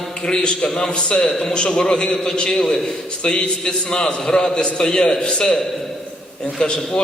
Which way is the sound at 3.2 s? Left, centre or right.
Left.